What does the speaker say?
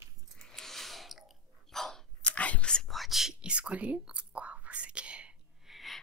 Bom, aí você pode escolher qual você quer.